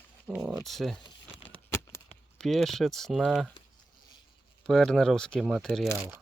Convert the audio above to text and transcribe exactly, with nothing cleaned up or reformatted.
Оце пешець на пернеровський матеріал.